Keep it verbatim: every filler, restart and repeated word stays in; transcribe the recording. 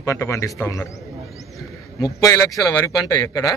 పంట పండిస్తూ ఉన్నారు. ముప్పై లక్షల వరి పంట ఎక్కడ?